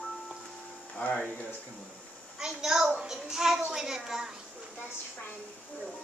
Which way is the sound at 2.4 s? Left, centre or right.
Centre.